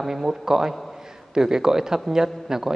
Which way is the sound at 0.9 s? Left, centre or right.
Centre.